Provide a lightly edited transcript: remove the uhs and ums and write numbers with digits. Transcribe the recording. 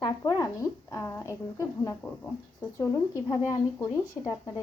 তারপর আমি এগুলোকে ভুনা করব। তো চলুন কিভাবে আমি করি সেটা আপনাদের।